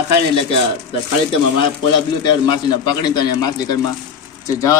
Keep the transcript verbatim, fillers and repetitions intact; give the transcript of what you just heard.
ખાઈને એટલે કે ખાલી તેમાં મારા પોલા બ્લુ પહેર માછલીને પકડીને તો એને માછલી ઘરમાં જે જવા.